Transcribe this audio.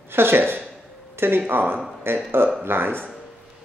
Such as turning on and off lights.